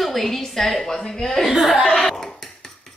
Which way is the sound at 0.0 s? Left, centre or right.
Centre.